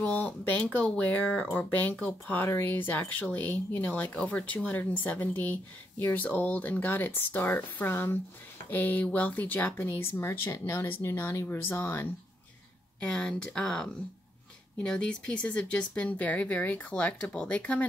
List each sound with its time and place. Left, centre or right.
0.0 s speech: centre
13.0 s speech: centre